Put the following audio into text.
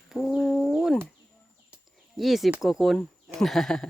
พูน20 กว่าคน